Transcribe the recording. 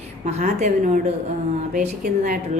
മഹാദേവനോട് അപേക്ഷിക്കുന്നതായിട്ടുള്ള.